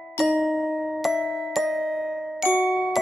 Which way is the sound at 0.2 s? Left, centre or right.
Centre.